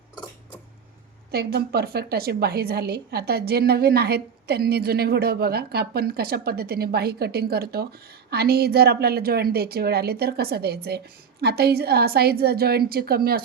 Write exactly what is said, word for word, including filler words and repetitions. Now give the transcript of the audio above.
तर एकदम परफेक्ट अशी बाही झाली. आता जे नवीन आहेत त्यांनी जुने व्हिडिओ बघा का आपण कशा पद्धतीने बाही कटिंग करतो आणि जर आपल्याला जॉईंट द्यायची वेळ आली तर कसं द्यायचं आहे. आता ही साईज जॉईंटची कमी असू.